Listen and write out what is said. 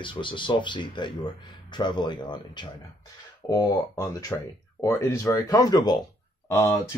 Was a soft seat that you were traveling on in China or on the train. Or it is very comfortable to